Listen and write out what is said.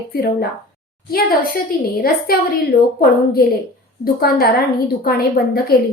फिरवला. या दहशतीने रस्त्यावरील लोक पळून गेले. दुकानदारांनी दुकाने बंद केली.